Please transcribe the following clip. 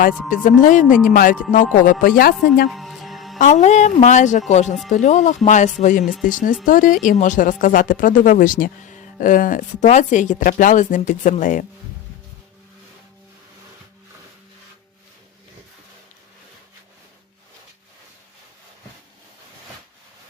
Під землею, нині мають наукове пояснення, але майже кожен спелеолог має свою містичну історію і може розказати про дивовижні ситуації, які траплялись з ним під землею.